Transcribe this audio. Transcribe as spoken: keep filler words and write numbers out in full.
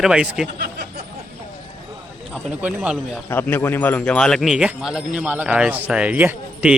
अरे भाई, इसके? अपने को नहीं मालूम यार. अपने को नहीं मालूम क्या? मालक नहीं है क्या? मालक नहीं, मालक. ऐसा है क्या? ठीक.